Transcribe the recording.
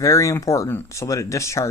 Very important so that it discharges.